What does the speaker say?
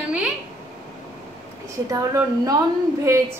আমি, সেটা হলো নন ভেজ।